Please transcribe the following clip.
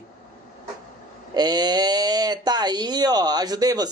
É, tá aí, ó. Ajudei você.